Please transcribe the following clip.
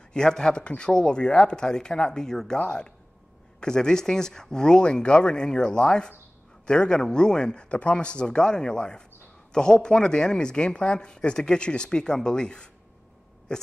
You have to have the control over your appetite. It cannot be your God. Because if these things rule and govern in your life, they're going to ruin the promises of God in your life. The whole point of the enemy's game plan is to get you to speak unbelief. It's